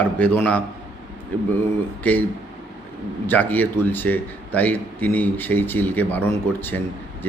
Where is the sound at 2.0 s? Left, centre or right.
Centre.